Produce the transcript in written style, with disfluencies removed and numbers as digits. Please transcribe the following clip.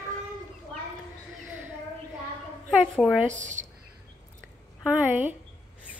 Hi, Forrest. Hi.